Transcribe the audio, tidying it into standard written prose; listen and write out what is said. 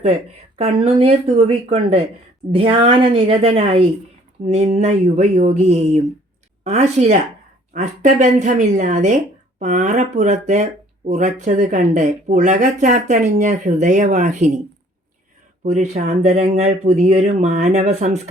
കണ്ണുനീർ തൂവിക്കൊണ്ട് ധ്യാനനിരതനായി നിന്ന യുവയോഗിയെയും ആ ശില അഷ്ടബന്ധമില്ലാതെ പാറപ്പുറത്ത് ഉറച്ചത് കണ്ട് പുളകച്ചാർത്തണിഞ്ഞ ഹൃദയവാഹിനി. പുരുഷാന്തരങ്ങൾ പുതിയൊരു മാനവ.